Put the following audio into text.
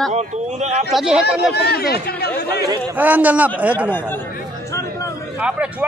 چاچی، ہک انگل پکڑی پئے۔ اے انگل نہ، ہک منٹ۔